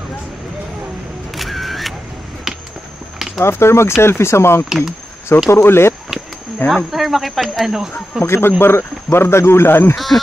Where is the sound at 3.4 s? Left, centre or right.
Left.